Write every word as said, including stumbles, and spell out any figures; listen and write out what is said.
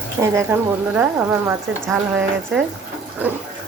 এই দেখেন বন্ধুরা, আমার মাছের ঝাল হয়ে গেছে।